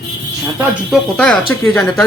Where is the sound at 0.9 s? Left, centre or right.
Centre.